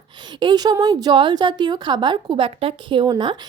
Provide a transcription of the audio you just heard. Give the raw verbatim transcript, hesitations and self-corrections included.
এই সময় জল জাতীয় খাবার খুব একটা খেও না।